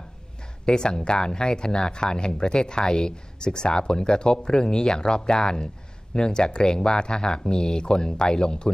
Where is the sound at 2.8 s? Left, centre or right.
Centre.